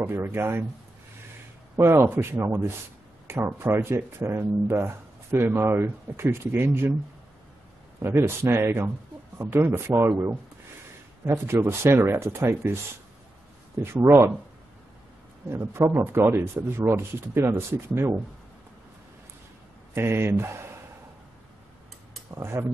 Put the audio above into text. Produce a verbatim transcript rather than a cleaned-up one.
Here again. Well, I'm pushing on with this current project and uh, thermo-acoustic engine. And I've hit a snag. I'm, I'm doing the flywheel. I have to drill the centre out to take this, this rod. And the problem I've got is that this rod is just a bit under six mil. And I haven't